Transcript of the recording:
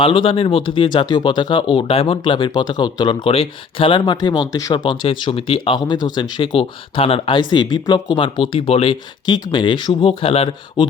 মাল্যদানের মধ্যে দিয়ে জাতীয় পতাকা ও ডায়মন্ড ক্লাবের পতাকা উত্তোলন করে খেলার মাঠে মন্তেশ্বর পঞ্চায়েত সমিতি আহমেদ হোসেন শেখ ও থানার আইসি বিপ্লব কুমার পতি বলে কিক মেরে শুভ খেলার।